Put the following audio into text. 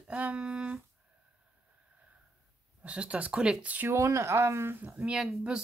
Was ist das? Kollektion mir